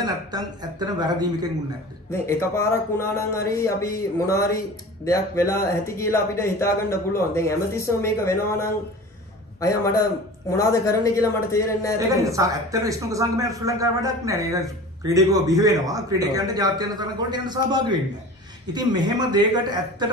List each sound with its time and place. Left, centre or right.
0.0 s a man's voice: centre
2.2 s speech: centre
12.3 s a man's voice: centre